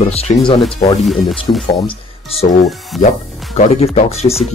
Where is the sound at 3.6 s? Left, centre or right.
Left.